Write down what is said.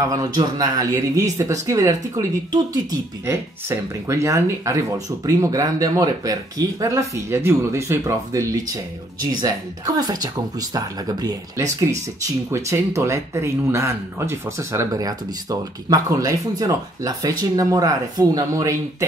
Giornali e riviste per scrivere articoli di tutti i tipi. E, sempre in quegli anni, arrivò il suo primo grande amore per chi? Per la figlia di uno dei suoi prof del liceo, Giselda. Come fece a conquistarla Gabriele? Le scrisse 500 lettere in un anno. Oggi forse sarebbe reato di stalking. Ma con lei funzionò, la fece innamorare. Fu un amore intenso.